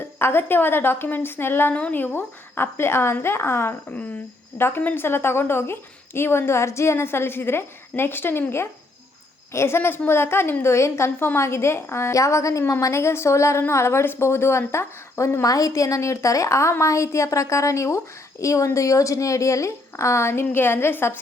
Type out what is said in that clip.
ಅಗತ್ಯವಾದ ಡಾಕ್ಯುಮೆಂಟ್ಸ್ನೆಲ್ಲನೂ ನೀವು ಅಂದರೆ ಡಾಕ್ಯುಮೆಂಟ್ಸ್ ಎಲ್ಲ ತಗೊಂಡೋಗಿ ಈ ಒಂದು ಅರ್ಜಿಯನ್ನು ಸಲ್ಲಿಸಿದರೆ, ನೆಕ್ಸ್ಟ್ ನಿಮಗೆ SMS ಮೂಲಕ ನಿಮ್ಮದು ಏನು ಕನ್ಫರ್ಮ್ ಆಗಿದೆ, ಯಾವಾಗ ನಿಮ್ಮ ಮನೆಗೆ ಸೋಲಾರನ್ನು ಅಳವಡಿಸಬಹುದು ಅಂತ ಒಂದು ಮಾಹಿತಿಯನ್ನು ನೀಡ್ತಾರೆ. ಆ ಮಾಹಿತಿಯ ಪ್ರಕಾರ ನೀವು ಈ ಒಂದು ಯೋಜನೆ ಅಡಿಯಲ್ಲಿ ನಿಮಗೆ ಅಂದರೆ.